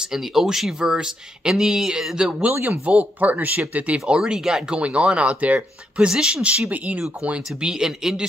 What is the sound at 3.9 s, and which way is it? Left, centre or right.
Speech, centre.